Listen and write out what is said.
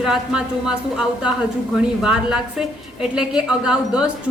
ગુજરાતમાં ચોમાસું આવતા હજુ ઘણી વાર લાગશે, એટલે કે અગાઉ 10.